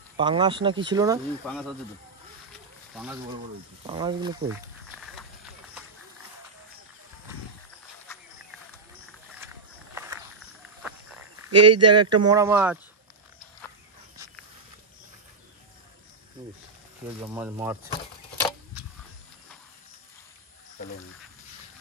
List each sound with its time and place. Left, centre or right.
0.2 s speech: centre
1.4 s speech: centre
3.8 s speech: centre
5.0 s run: centre
11.5 s speech: right
11.9 s speech: centre
17.2 s speech: centre